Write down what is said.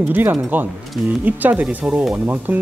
유리라는 건 이 입자들이 서로 어느 만큼